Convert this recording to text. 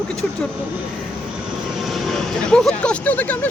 কিছুর জন্য। বহুত কষ্টে ওদেরকে আমরা।